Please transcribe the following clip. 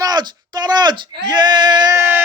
তারাজ, ইয়ে।